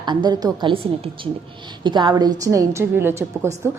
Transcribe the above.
అందరితో కలిసి నటించింది. ఇక ఆవిడ ఇచ్చిన ఇంటర్వ్యూలో చెప్పుకొస్తూ.